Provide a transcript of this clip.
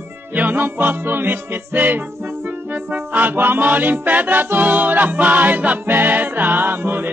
Eu não posso me esquecer. Água mole em pedra dura faz a pedra amolecer.